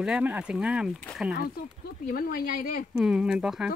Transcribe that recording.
แลมันอาจจะงามขนาด เอาซุปีมันหน่วยใหญ่เด้ แม่นบ่คะ